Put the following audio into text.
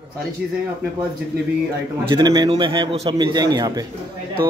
सारी चीज़ें हैं अपने पास, जितने भी आइटम जितने मेनू में हैं वो सब मिल जाएंगे यहाँ पे। तो।